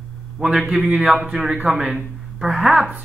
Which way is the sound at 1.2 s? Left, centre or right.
Centre.